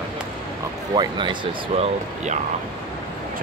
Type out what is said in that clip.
Are quite nice as well. Yeah.